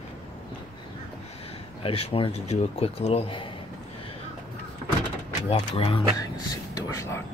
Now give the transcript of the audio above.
I just wanted to do a quick little walk around. You can see the door's locked.